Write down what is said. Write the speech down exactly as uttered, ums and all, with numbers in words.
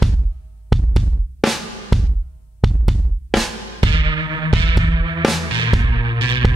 (no speech)